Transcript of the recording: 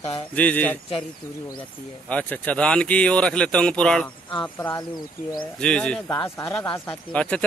जी जी। चरी चूरी हो जाती है। अच्छा, धान की वो रख लेते होंगे पुराण। हाँ, पराली होती है। जी जी। घास, हरा घास खाती है। अच्छा।